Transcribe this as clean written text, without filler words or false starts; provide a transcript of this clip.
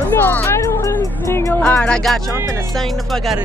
No, I don't want to sing. All right, I got you. I'm finna sing the fuck out of